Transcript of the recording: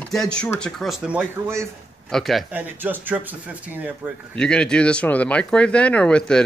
Dead shorts across the microwave. Okay. And it just trips the 15 amp breaker. You're going to do this one with a microwave then, or with